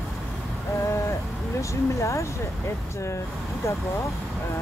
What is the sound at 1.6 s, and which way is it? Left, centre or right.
Speech, left.